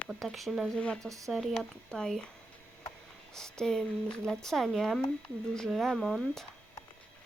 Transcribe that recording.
Bo tak się nazywa ta seria tutaj z tym zleceniem. Duży remont.